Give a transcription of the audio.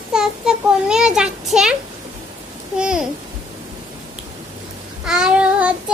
আস্তে আস্তে কমেও যাচ্ছে। আর হচ্ছে।